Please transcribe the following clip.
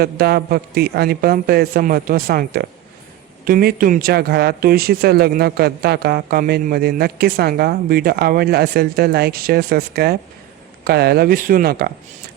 श्रद्धा, भक्ती आणि परंपरेचं महत्त्व सांगतं. तुम्ही तुमच्या घरात तुळशीचं लग्न करता का? कमेंटमध्ये नक्की सांगा. व्हिडिओ आवडला असेल तर like, share, subscribe करायला विसरू नका.